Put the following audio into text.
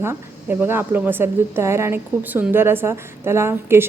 हे बघा, आपलं मसाले दूध तयार आणि खूप सुंदर असा त्याला केशर.